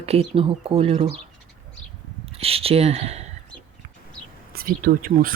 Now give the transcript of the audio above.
Блакитного кольору ще цвітуть.